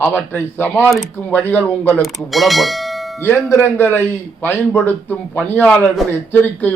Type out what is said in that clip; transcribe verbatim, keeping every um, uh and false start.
அவற்றை சமாளிக்கும் வழிகள் உங்களுக்கு புலப்படும். இயந்திரங்களை பயன்படுத்தும் பணியாளர்கள் எச்சரிக்கை.